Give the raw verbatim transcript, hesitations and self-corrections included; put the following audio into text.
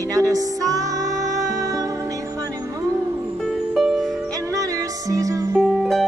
Another sunny honeymoon, another season.